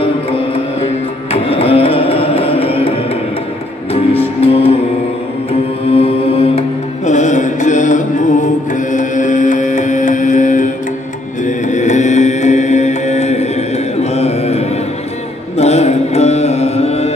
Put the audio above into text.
Vishnu.